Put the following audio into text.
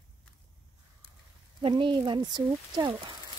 วันนี้วันศุกร์เจ้า